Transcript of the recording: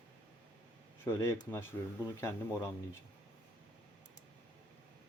Şöyle yakınlaştırıyorum. Bunu kendim oranlayacağım.